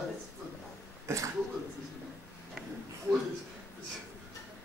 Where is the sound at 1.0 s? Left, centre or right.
Right.